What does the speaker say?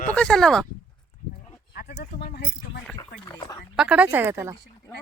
तू कशाला वा? आता जर तुम्हाला माहित होतं मार्केट पडले. पकडायचं आहे का त्याला?